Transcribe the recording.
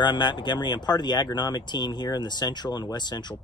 I'm Matt Montgomery. I'm part of the agronomic team here in the central and west central